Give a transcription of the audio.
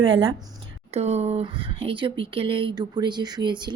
বেলা। তো এই যে বিকেলে এই দুপুরে যে শুয়েছিলাম।